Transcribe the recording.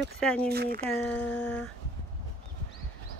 육산입니다.